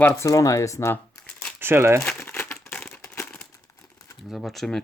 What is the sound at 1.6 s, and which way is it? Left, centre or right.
Speech, right.